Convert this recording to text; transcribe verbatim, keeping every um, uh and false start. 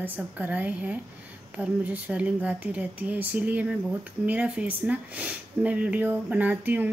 सब कराए हैं, पर मुझे स्वेलिंग आती रहती है। इसीलिए मैं बहुत, मेरा फेस ना, मैं वीडियो बनाती हूँ।